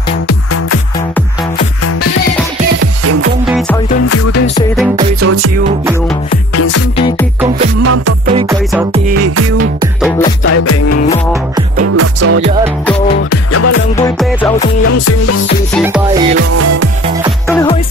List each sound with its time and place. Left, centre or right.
3.4 s music: centre
5.2 s music: right
6.5 s music: left
8.4 s music: centre
9.1 s music: right
10.4 s music: left
11.8 s music: right
13.3 s music: left
13.9 s music: centre
14.9 s music: left
15.7 s music: centre
16.5 s music: right